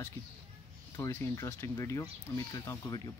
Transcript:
आज की थोड़ी सी इंटरेस्टिंग वीडियो। उम्मीद करता हूँ आपको वीडियो।